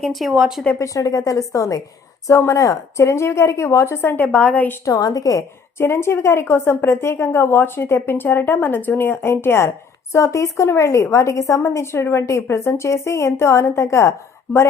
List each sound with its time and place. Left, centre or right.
0.0 s speech: centre
0.8 s a woman's voice: left
4.3 s a woman's voice: centre
4.9 s a woman's voice: left
5.7 s a woman's voice: left